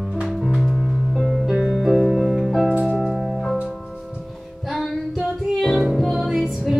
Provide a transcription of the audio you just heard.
Tanto tiempo disfrutando.